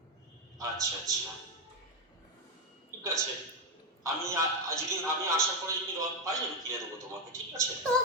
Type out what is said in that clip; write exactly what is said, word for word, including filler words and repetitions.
আচ্ছা আচ্ছা, ঠিক আছে। আমি আ- যদি আমি আসার পরে যদি রথ পাই, আমি কিনে দেবো তোমাকে, ঠিক আছে?